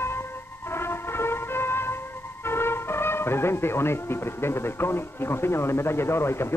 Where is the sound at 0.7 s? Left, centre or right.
Left.